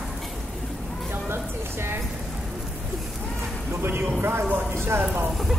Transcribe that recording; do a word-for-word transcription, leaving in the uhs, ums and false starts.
Don't look too sure. Look when you cry, what you share.